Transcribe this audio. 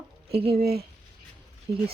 이게 왜 이게.